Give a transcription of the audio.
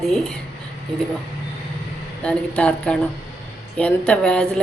అది ఇదిగో దానికి తార్కాణం. ఎంత వ్యాధులు.